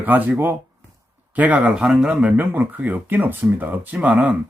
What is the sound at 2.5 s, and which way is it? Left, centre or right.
Speech, right.